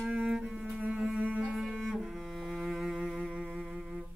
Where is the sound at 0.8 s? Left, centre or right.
Centre.